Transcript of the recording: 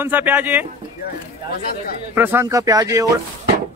कौन सा प्याज है? प्रशांत का प्याज है और।